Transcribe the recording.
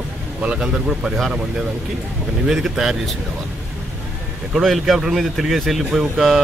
వాళ్ళకందరూ కూడా పరిహారం అందేదానికి ఒక నివేదిక తయారు చేసిండే వాళ్ళు. ఎక్కడో హెలికాప్టర్ మీద తిరిగేసి వెళ్ళిపోయి ఒక